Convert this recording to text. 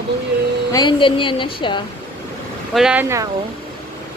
Ngayon, ganyan na siya. Wala na, oh.